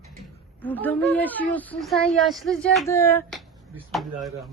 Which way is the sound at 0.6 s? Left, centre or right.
Centre.